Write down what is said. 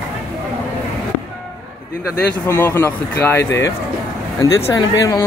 Ik denk dat deze vanmorgen nog gekraaid heeft. En dit zijn op een of andere